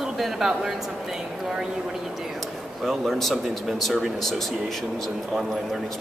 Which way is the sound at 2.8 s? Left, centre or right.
Centre.